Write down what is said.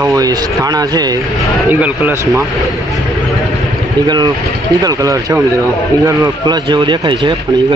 ધાણા છે eagle કલર્સમાં, eagle colour છે મિત્રો. ઈગલ કલર્સ જેવું દેખાય છે પણ ઈગલ.